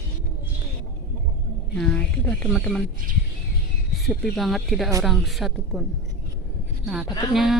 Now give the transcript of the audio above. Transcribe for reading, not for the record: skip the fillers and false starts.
Nah, itu dah teman-teman, sepi banget, tidak orang satupun. Nah, takutnya.